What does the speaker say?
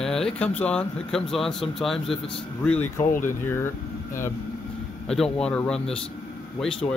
And it comes on. It comes on sometimes if it's really cold in here. I don't want to run this waste oil.